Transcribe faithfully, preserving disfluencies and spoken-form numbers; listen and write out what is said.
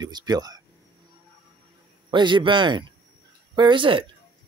To his pillow. Where's your bone? Where is it?